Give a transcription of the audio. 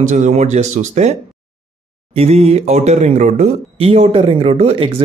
కొంచెం Zoom out చేసి చూస్తే ఇది outer ring road. ఈ outer ring road exit.